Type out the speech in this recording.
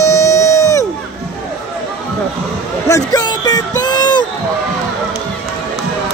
Let's go, Big Boo!